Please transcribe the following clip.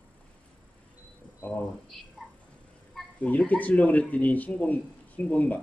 이렇게 치려고 그랬더니 흰공이 막.